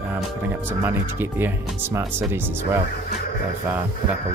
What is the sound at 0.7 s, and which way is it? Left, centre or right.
Speech, centre.